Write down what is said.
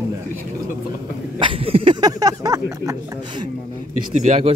Ishni bu.